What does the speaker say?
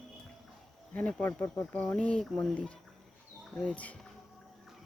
এখানে পরপর পরপর অনেক মন্দির রয়েছে।